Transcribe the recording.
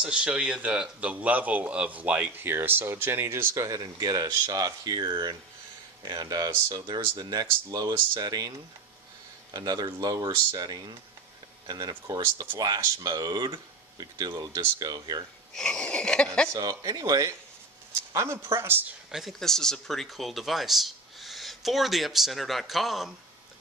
Also show you the level of light here. So Jenny, just go ahead and get a shot here, and so there's the next lowest setting, another lower setting, and then of course the flash mode. We could do a little disco here. And so anyway, I'm impressed. I think this is a pretty cool device. For theepicenter.com,